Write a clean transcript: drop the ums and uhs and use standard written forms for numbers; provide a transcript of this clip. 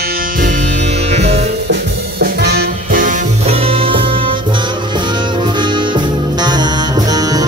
(no speech)